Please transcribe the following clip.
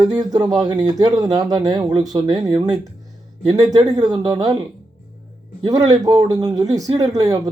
பிரதியுத்தரமாக, நீங்கள் தேடுறது நான் தானே உங்களுக்கு சொன்னேன், என்னை தேடுகிறது உண்டானால் இவர்களை போவிடுங்கள்னு சொல்லி சீடர்களை.